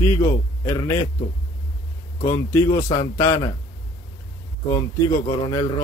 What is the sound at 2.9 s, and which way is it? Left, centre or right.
Speech, centre.